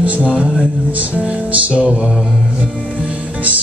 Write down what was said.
Lines so are.